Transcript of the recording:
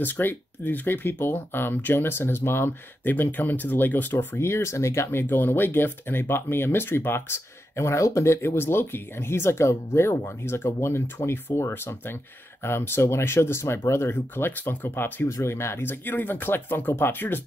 These great people, Jonas and his mom, they've been coming to the Lego store for years, and they got me a going away gift, and they bought me a mystery box. And when I opened it, it was Loki, and he's like a rare one. He's like a 1 in 24 or something. So when I showed this to my brother who collects Funko Pops, he was really mad. He's like, you don't even collect Funko Pops. You're just